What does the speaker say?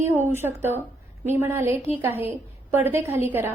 होऊ शकतं. मी म्हणाले, ठीक आहे, पडदे खाली करा.